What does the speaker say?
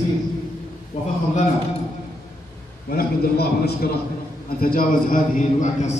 وفخر لنا، ونحمد الله ونشكره أن تجاوز هذه الوعكة.